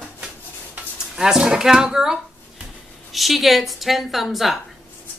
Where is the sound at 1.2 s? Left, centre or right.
Centre.